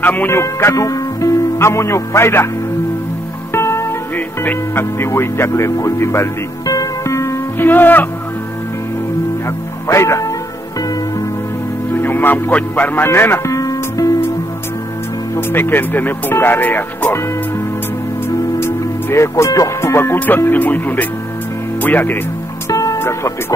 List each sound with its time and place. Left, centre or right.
0.0 s speech: left
0.4 s speech: left
3.5 s music: left
4.4 s speech: left
6.6 s music: left
7.5 s speech: left
9.8 s speech: left
11.9 s a man's voice: left
13.6 s music: left
15.3 s speech: left
18.6 s speech: left
22.7 s music: left
22.9 s speech: left